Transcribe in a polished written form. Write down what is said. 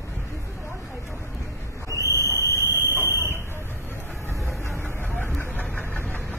This is all hypothetical.